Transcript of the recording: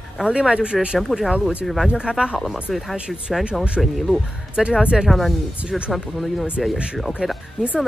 然后另外就是神瀑这条路就是完全开发好了嘛，所以它是全程水泥路，在这条线上呢，你其实穿普通的运动鞋也是 OK 的。尼色呢。